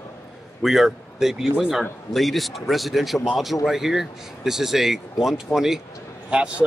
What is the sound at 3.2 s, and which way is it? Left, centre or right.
Speech, centre.